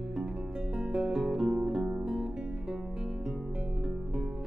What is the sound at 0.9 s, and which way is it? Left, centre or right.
Music, centre.